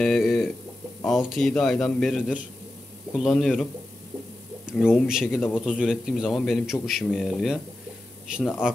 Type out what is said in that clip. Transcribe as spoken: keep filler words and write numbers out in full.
altı yedi aydan beridir kullanıyorum. Yoğun bir şekilde vatoz ürettiğim zaman benim çok işime yarıyor. Şimdi.